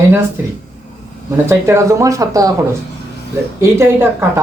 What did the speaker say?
-3, মানে 4 টাকা জমা, 7 টাকা খরচ। তাহলে এইটা এইটা কাটা।